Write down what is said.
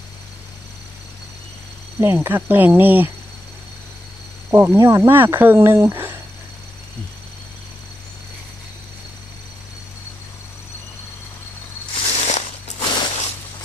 แล้งคักแล้งแน่ ออกยอดมาเคิ่งหนึ่ง